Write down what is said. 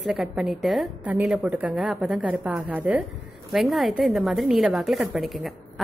Cut பண்ணிவிட்டு தண்ணியில் போட்டுக்கோங்க, அப்போ தான் கருப்பாக ஆகாது. வெங்காயத்தை இந்த மாதிரி நீல வாக்கில் கட் பண்ணிக்கோங்க.